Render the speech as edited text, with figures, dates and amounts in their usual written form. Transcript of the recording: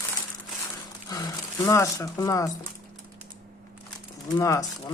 В нас.